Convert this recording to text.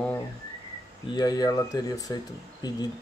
E aí ela teria feito pedido.